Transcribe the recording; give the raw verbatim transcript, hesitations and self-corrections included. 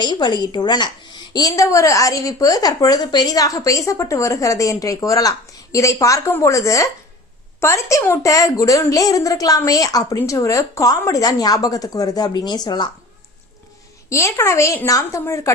வெளியிட்டுள்ளனர். இந்த ஒரு அறிவிப்பு தற்பொழுது பெரிதாக பேசப்பட்டு வருகிறது என்றே கூறலாம். இதை பார்க்கும் பொழுது பருத்தி மூட்டை குடோன்லேயே இருந்திருக்கலாமே அப்படின்ற ஒரு காமெடி தான் ஞாபகத்துக்கு வருது அப்படின்னே சொல்லலாம். ஏற்கனவே நாம் தமிழர்.